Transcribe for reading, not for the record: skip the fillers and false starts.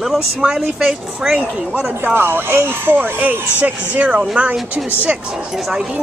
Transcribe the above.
Little smiley-faced Frankie, what a doll. A4860926 is his ID.